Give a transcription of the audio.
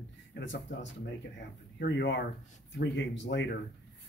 And it's up to us to make it happen. Here you are 3 games later.